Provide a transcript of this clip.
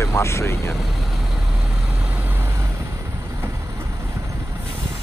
Машине.